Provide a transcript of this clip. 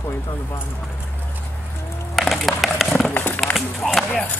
Point on the bottom. You can stab people with the bottom of it. Oh, yeah.